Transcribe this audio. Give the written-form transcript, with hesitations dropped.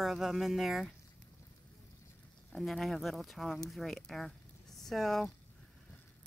Of them in there. And then I have little tongs right there. So.